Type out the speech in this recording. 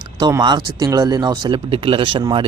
ಅಥವಾ ಮಾರ್ಚ್ ತಿಂಗಳಲ್ಲಿ ನಾವು ಸೆಲ್ಫ್ ಡಿಕ್ಲರೇಷನ್ ಮಾಡಿ.